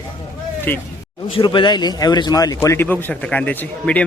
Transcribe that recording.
ठीक. 900 रुपये जाईल ॲव्हरेज माल. क्वालिटी बघू शकता कांद्याची, मीडियम.